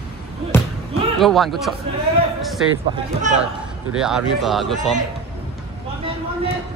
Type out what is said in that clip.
Good one, good shot. Save by keeper. Today Arif, good form.